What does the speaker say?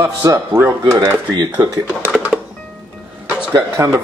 Puffs up real good after you cook it. It's got kind of